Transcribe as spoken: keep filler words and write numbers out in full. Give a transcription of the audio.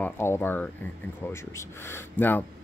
All of our enclosures. Now,